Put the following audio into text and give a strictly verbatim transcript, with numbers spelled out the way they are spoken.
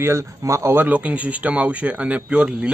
ઓવરલોકિંગ system આવશે અને pure.